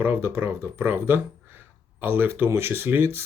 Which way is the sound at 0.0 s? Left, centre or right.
Right.